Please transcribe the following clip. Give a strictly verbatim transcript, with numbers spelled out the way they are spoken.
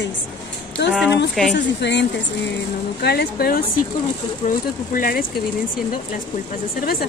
Ah, Todos tenemos ok. cosas diferentes en los locales, pero sí con nuestros productos populares que vienen siendo las pulpas de cerveza.